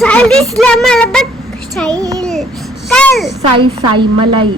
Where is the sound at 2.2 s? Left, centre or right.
Centre.